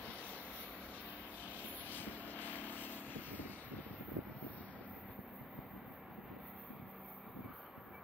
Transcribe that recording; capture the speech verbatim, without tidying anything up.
(no speech)